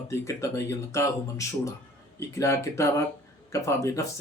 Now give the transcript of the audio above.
কিতাবান ইয়ালকাহু মানশুরা ইকরা কিতাবাক কাফা।